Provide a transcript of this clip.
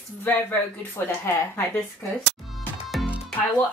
It's very, very good for the hair. Hibiscus. I will